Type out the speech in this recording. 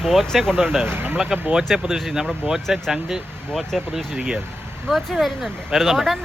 ബോച്ചെ കൊണ്ടുവരണ്ടായിരുന്നു. നമ്മളൊക്കെ ബോച്ചെ പ്രതീക്ഷിച്ചു. നമ്മുടെ ബോച്ചെ ചങ്ക് ബോച്ചെ പ്രതീക്ഷിച്ചിരിക്കുകയായിരുന്നു. ബോച്ചെ വരുന്നുണ്ട്. വരുന്നുണ്ടോ? ഉടൻ.